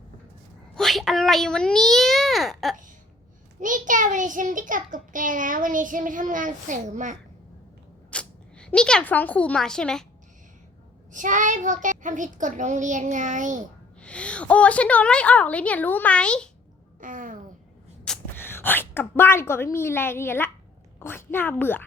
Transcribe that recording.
เฮ้ยอะไรวะเนี่ย นี่แกวันนี้ฉันไม่ได้กลับกับแกนะ วันนี้ฉันไปทำงานเสริมอ่ะ นี่แกฟ้องครูมาใช่ไหม ใช่เพราะแกทำผิดกฎโรงเรียนไง โอ้ฉันโดนไล่ออกเลยเนี่ยรู้ไหม อ้าว โอ้ยกลับบ้านดีกว่าไม่มีแรงเรียนละ โอ้ยน่าเบื่อ